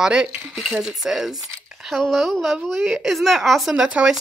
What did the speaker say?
It because it says, hello, lovely. Isn't that awesome? That's how I